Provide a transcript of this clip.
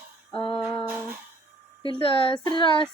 Sri.